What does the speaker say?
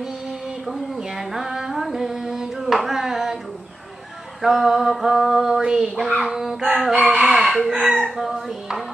Cũng nhà nó nương ru ba ru lo khó li dân có mà tu khó li.